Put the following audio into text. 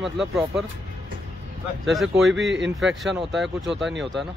मतलब प्रॉपर जैसे कोई भी इन्फेक्शन होता है, कुछ होता नहीं होता ना।